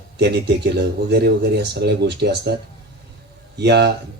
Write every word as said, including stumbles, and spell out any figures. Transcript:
त्यांनी ते केलं वगैरे वगैरे, या सगळ्या गोष्टी असतात. या.